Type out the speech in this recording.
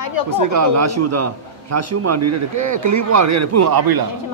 ကိုစစ်ကလာရှိုးသားလာရှိုးမှနေတဲ့တကယ်ကလေးဘွားတွေကပွင့်အောင်အားပေးလာ။